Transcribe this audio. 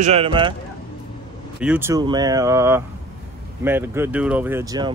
Appreciate it, man. YouTube, man, met a good dude over here, Jim.